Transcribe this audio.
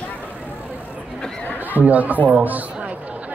We are close.